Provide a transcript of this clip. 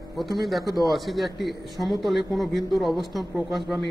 প্রথমেই দেখো দেওয়া আছে যে একটি সমতলে কোনো বিন্দুর অবস্থান প্রকাশ বা।